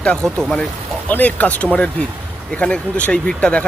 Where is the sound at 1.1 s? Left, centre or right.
Left.